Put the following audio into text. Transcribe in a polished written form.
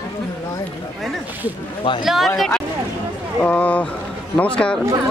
नमस्कार।